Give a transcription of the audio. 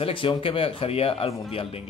Selección que viajaría al Mundial de